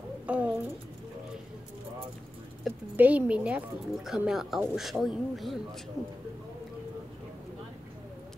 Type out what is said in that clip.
If baby nephew come out, I will show you him too.